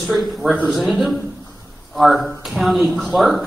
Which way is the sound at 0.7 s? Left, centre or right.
Centre.